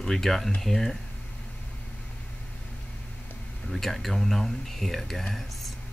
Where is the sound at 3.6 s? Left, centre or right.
Centre.